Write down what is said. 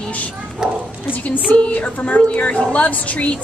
As you can see, or from earlier, he loves treats.